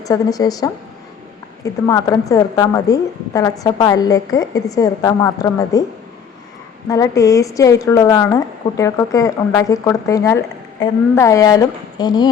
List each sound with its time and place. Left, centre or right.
0.0 s a woman's voice: centre
6.8 s a woman's voice: centre